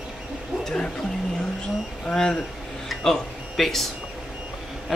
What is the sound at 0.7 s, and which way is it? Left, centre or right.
Speech, centre.